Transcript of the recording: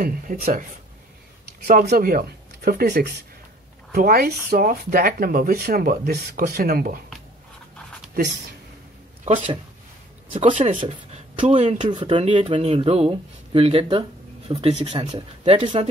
Itself. So observe here, 56, twice of that number. Which number? This question number. This question. So question itself. 2 into 28, when you do, you will get the 56 answer. That is nothing.